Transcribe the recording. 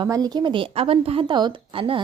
मालिकेमध्ये आपण पाहत आहोत आनंद.